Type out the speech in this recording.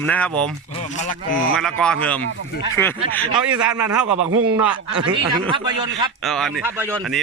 นะครับผม มะละกอ มะละกอเหิม เอาอีสานมันเท่ากับบักฮุ่งเนาะ อันนี้ยำภาพยนตร์ครับ เอาอันนี้ ภาพยนตร์ อันนี้